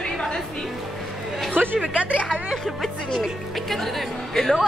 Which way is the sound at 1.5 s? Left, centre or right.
Right.